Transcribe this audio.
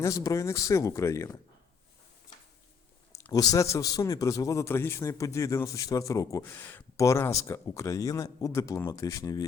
Збройних сил України. Усе це в сумі призвело до трагічної події 94 року – поразка України у дипломатичній війні.